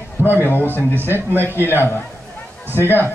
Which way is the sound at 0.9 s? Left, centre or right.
Right.